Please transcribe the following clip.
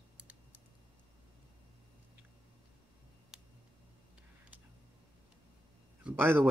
And by the